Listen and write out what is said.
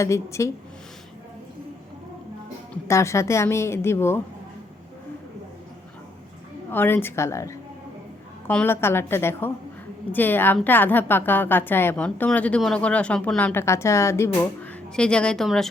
দিচ্ছি। তার সাথে আমি দিব অরেঞ্জ কালার, কমলা কালারটা। দেখো যে আমটা আধা পাকা কাঁচা এমন। তোমরা যদি মনে করো সম্পূর্ণ আমটা কাঁচা দিব, সেই জায়গায় তোমরা।